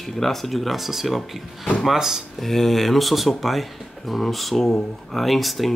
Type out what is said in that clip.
De graça, de graça, sei lá o que. Mas eu não sou seu pai, eu não sou Einstein.